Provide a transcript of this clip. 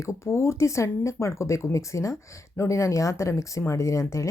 ಪೂರ್ತಿ ಸಣ್ಣಕ್ಕೆ ಮಾಡ್ಕೋಬೇಕು ಮಿಕ್ಸಿನ. ನೋಡಿ, ನಾನು ಯಾವ ಥರ ಮಿಕ್ಸಿ ಮಾಡಿದ್ದೀನಿ ಅಂತೇಳಿ.